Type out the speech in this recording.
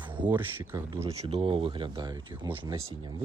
В горщиках дуже чудово виглядають. Їх можна насінням.